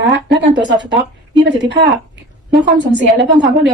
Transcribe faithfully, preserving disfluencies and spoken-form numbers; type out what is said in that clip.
และการตรวจสอบสต็อกมีประสิทธิภาพ ลดความสูญเสียและเพิ่มความรวดเร็ว